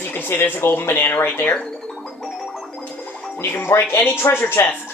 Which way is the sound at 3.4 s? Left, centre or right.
Left.